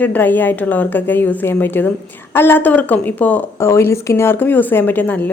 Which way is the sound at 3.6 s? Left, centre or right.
Left.